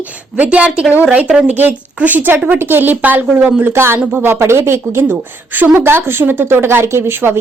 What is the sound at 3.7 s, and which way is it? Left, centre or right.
Speech, right.